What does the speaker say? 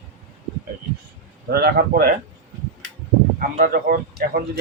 ধরে রাখার পরে আমরা যখন এখন যদি